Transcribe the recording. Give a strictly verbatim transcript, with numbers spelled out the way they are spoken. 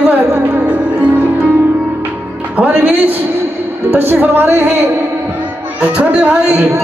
हमारे बीच तशरीफ फरमा रहे हैं छोटे भाई।